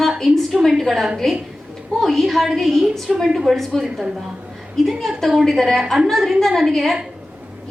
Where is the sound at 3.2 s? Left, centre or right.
Centre.